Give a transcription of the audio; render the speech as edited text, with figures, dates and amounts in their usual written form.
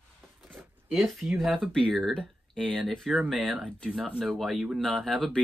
If you have a beard, and if you're a man, I do not know why you would not have a beard.